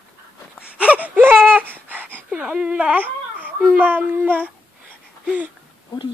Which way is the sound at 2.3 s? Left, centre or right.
Centre.